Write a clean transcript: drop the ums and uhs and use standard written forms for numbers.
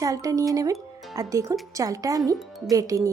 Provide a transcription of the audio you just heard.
চালটা নিয়ে নেবেন। আর দেখুন, চালটা আমি বেটে নিয়ে।